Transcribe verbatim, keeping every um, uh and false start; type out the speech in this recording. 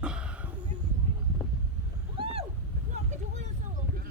어머! 아까 저거였어. 그지?